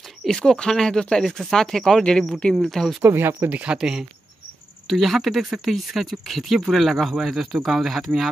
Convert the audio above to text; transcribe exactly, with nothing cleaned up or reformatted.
इसको खाना है दोस्तों। इसके साथ एक और जड़ी बूटी मिलता है, उसको भी आपको दिखाते हैं। तो यहाँ पे देख सकते हैं इसका जो खेती पूरा लगा हुआ है दोस्तों गांव देहात में। यहाँ।